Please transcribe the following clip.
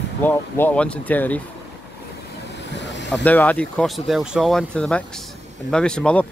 A lot of ones in Tenerife. I've now added Costa del Sol into the mix, and maybe some other